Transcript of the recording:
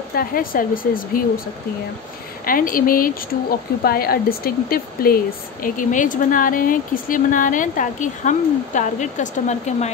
सकता है, सर्विसेज भी हो सकती हैं। And image to occupy a distinctive place. एक इमेज बना रहे हैं, किस लिए बना रहे हैं? ताकि हम टारगेट कस्टमर के माइंड।